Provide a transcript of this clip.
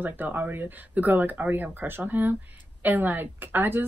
Like the girl like already have a crush on him, and like I just